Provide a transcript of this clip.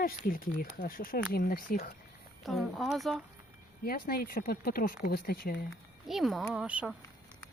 Знаєш, скільки їх? А що ж їм на всіх? Там Аза Ясна річ, що потрошку вистачає. І Маша.